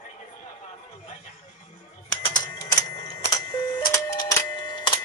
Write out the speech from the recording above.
(no speech)